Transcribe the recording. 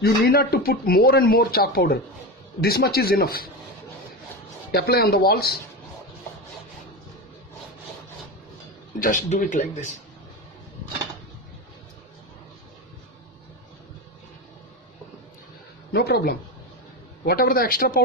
You need not to put more and more chalk powder. This much is enough. Apply on the walls. Just do it like this. No problem. Whatever the extra powder.